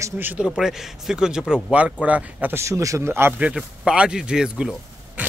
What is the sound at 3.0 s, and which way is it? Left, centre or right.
Speech, right.